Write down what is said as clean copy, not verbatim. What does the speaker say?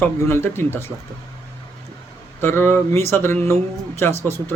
Stop घेऊन आलं तर 3 तास लागतात. तर मी साधारण 9च्या आसपास.